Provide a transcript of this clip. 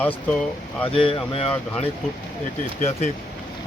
ખાસ તો આજે અમે આ ઘાણીખૂટ એક ઐતિહાસિક.